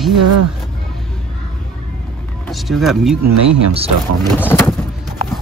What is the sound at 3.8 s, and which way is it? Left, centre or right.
Speech, centre.